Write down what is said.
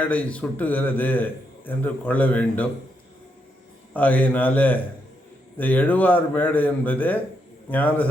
மேடை சுட்டுகிறது என்று கொள்ள வேண்டும். ஆகையினால இந்த எழுவார் மேடை என்பது ஞான.